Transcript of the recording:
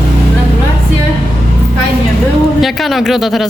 Gratulacje, fajnie było. Jaka nagroda teraz?